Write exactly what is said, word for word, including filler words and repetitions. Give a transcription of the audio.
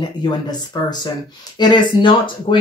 You and this person. It is not going.